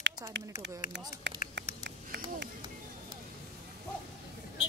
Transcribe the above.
4 minute हो गए almost.